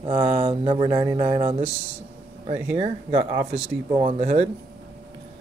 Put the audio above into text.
Number 99 on this right here. Got Office Depot on the hood.